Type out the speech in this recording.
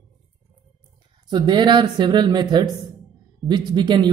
So there are several methods which we can